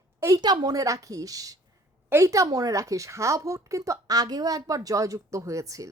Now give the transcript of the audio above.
এইটা মনে রাখিস, এইটা মনে রাখিস, হা ভোট কিন্তু আগেও একবার জয়যুক্ত হয়েছিল।